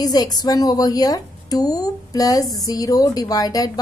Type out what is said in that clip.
Is x1 over here 2 plus 0 divided